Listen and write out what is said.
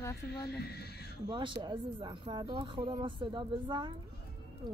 رفتی بالا. باشه عزیزم، فردا خودم صدا بزن.